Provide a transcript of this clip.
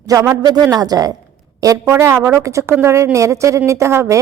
জমাট বেঁধে না যায়। এরপরে আবারও কিছুক্ষণ ধরে নেড়ে চেড়ে নিতে হবে।